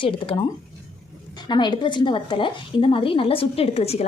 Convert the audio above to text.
எடுத்துக்கணும். நம்ம எடுத்து வச்சிருந்த வத்தலை இந்த மாதிரி நல்லா சுட்டு எடுத்து வச்சுக்கலாம்.